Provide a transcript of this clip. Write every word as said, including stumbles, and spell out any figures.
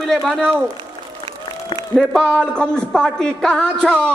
हामीले भन्यौं, Nepal communist party कहाँ छ?